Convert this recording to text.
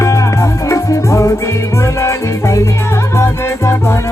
आकाशभोवती fully सैन्या, बागेचा कोण.